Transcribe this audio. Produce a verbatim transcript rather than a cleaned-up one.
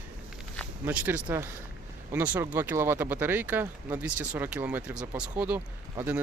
На чотириста, на сорок два кіловати батарейка, на двісті сорок кілометрів запас ходу, один.